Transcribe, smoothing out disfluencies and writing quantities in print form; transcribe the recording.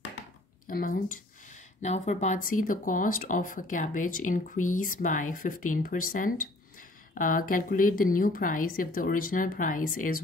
Amount. Now for part C, the cost of a cabbage increased by 15%. Calculate the new price if the original price is